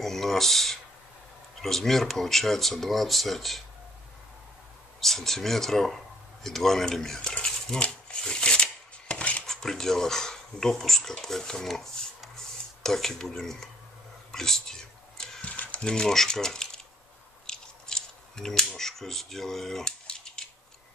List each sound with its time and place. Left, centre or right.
0.0 s speech: centre
5.0 s speech: centre
7.2 s shuffling cards: centre
9.5 s speech: centre
14.3 s whispering: centre
15.4 s mechanisms: left
15.8 s speech: centre
17.5 s scissors: centre
18.8 s speech: centre